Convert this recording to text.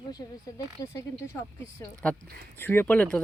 বসে রয়েছে, দেখতেছে কিন্তু সবকিছু। তা শুয়ে পড়লে তো।